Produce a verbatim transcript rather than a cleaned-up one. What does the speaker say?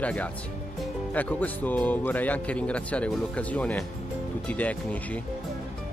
Ragazzi. Ecco, questo vorrei anche ringraziare con l'occasione tutti i tecnici.